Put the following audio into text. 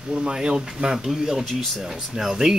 One of my blue LG cells. Now these